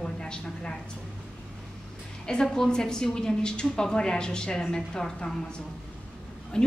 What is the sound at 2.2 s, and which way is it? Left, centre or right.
A woman's voice, centre.